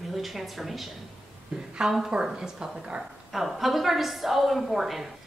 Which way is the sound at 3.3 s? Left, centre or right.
Centre.